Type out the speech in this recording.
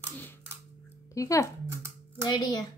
ठीक है, रेडी है।